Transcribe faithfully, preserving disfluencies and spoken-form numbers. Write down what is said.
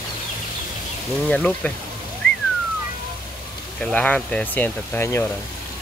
Mi niña Lupe. Relajante se siente esta señora.